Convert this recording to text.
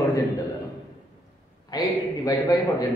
Horizontal है ना, height divide by horizontal.